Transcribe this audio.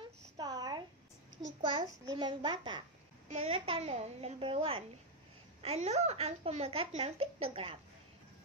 Star equals limang bata. Mga tanong, number 1. Ano ang pamagat ng pictograph?